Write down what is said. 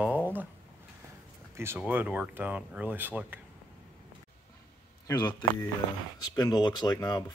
A piece of wood worked out really slick. Here's what the spindle looks like now.